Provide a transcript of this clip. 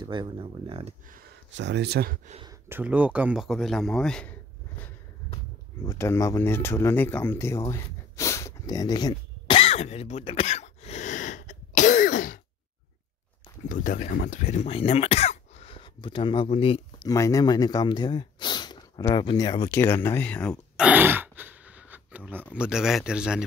भयो भने पनि अलि साह्रै छ। ठुलो काम भएको बेलामा है, भुटानमा पनि ठुलो नै काम थियो है। त्यहाँदेखि फेरि बुद्धगयामा त फेरि महिनामा, भुटानमा पनि महिनै महिनै काम थियो है। र पनि अब के गर्नु है, अब तल बुद्धगयातिर जाने।